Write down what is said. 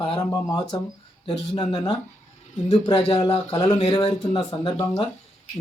ప్రారంభ మహోత్సవం జరుగుతున్నందున హిందూ ప్రజల కలలు నెరవేరుతున్న సందర్భంగా.